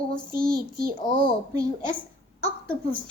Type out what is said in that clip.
O C T O P U S octopus.